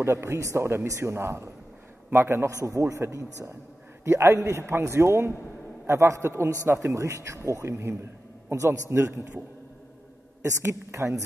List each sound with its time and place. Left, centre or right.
0.0 s a man's voice: right
2.5 s a man's voice: right
10.6 s a man's voice: right